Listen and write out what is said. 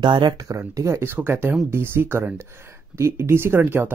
Direct current, ठीक है, इसको कहते हैं हम DC current. DC current क्या होता है?